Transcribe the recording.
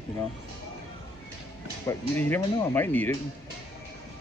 You know. But you never know, I might need it.